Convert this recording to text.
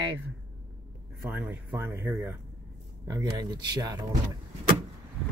Finally, here we go. I'm gonna get the shot. Hold on.